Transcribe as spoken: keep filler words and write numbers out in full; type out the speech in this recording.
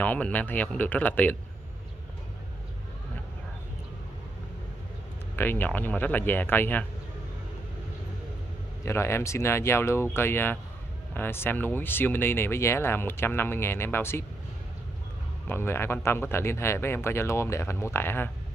Nhỏ mình mang theo cũng được, rất là tiện. Cây nhỏ nhưng mà rất là già cây ha. Dạ rồi em xin uh, giao lưu cây uh, sam núi siêu mini này với giá là một trăm năm mươi ngàn, em bao ship. Mọi người ai quan tâm có thể liên hệ với em qua Zalo em để phần mô tả ha.